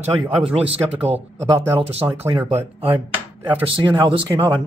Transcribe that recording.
Tell you, I was really skeptical about that ultrasonic cleaner, but after seeing how this came out, I'm